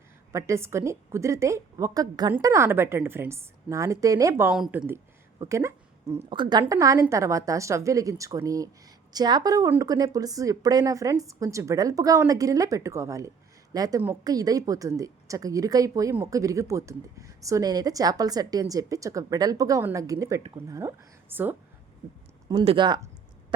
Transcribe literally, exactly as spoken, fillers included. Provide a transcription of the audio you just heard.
పట్టేసుకొని కుదిరితే ఒక గంట నానబెట్టండి ఫ్రెండ్స్, నానితేనే బాగుంటుంది, ఓకేనా? ఒక గంట నానిన తర్వాత స్టవ్ వెలిగించుకొని చేపలు వండుకునే పులుసు ఎప్పుడైనా ఫ్రెండ్స్ కొంచెం వెడల్పుగా ఉన్న గిన్నెలే పెట్టుకోవాలి, లేకపోతే ముక్క ఇదైపోతుంది, చక్కగా ఇరుకైపోయి ముక్క విరిగిపోతుంది. సో నేనైతే చేపల సట్టి అని చెప్పి చక్క వెడల్పుగా ఉన్న గిన్నె పెట్టుకున్నాను. సో ముందుగా.